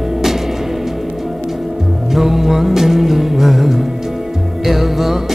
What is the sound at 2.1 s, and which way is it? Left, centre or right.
Music, centre.